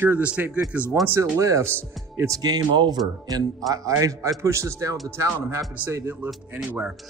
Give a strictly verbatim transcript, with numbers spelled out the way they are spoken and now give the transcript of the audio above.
This tape good, because once it lifts, it's game over. And I, I, I pushed this down with the towel, and I'm happy to say it didn't lift anywhere.